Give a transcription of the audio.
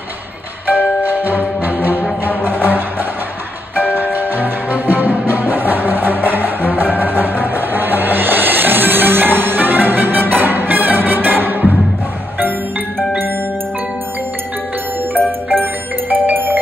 (no speech)